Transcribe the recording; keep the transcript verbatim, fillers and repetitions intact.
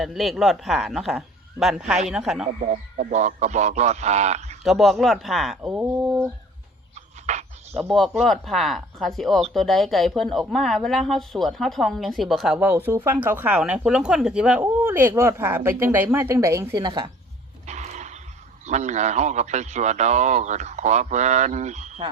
เลขลอดผ่าเนาะค่ะบ้านไผ่เนาะค่ะเนาะ กระบอกกระบอกกระบอกลอดผ้า กระบอกลอดผ่า โอ้กระบอกลอดผ่าค่ะสิออกตัวใดไก่เพิ่นออกมาเวลาเฮาสวดเฮาท่องจังซี่บ่ค่ะเว้าสู่ฟังข่าวๆนะผู้ลางคนก็สิว่าโอ้เลขลอดผ่าไปจังใดมาจังใดจังซี่นะคะ มันก็เฮาก็ไปสวดเอาก็ขอเพิ่น ค่ะ